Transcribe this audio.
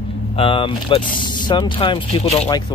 But sometimes people don't like the